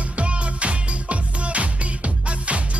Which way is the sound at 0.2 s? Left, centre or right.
Right.